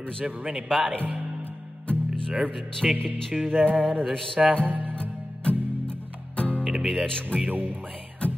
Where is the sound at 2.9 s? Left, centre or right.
Right.